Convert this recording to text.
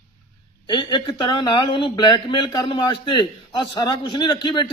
ایہہ اک طرح نال اوہنوں بلیک میل کرن واسطے آ سارا کجھ نہیں رکھی بیٹھے۔